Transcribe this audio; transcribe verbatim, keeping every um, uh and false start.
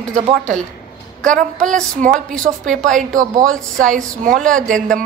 Into the bottle. Crumple a small piece of paper into a ball size smaller than the